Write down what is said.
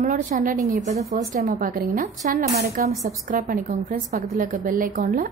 நம்மளோட சேனலை நீங்கள் இப்போ தான் ஃபர்ஸ்ட் டைமாக பார்க்குறீங்கன்னா சேனலை மறக்காமல் சப்ஸ்கிரைப் பண்ணிக்கோங்க ஃப்ரெண்ட்ஸ். பக்கத்தில் இருக்க பெல் ஐக்கானில்